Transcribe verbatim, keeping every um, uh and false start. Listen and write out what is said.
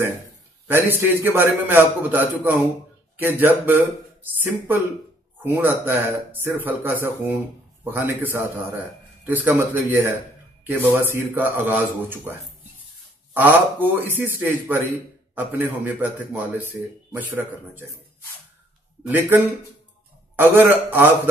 हैं। पहली स्टेज के बारे में मैं आपको बता चुका हूं कि जब सिंपल खून आता है, सिर्फ हल्का सा खून पखाने के साथ आ रहा है, तो इसका मतलब यह है कि बवासीर का आगाज हो चुका है। आपको इसी स्टेज पर ही अपने होम्योपैथिक मुआलिज से मशवरा करना चाहिए। लेकिन अगर आप।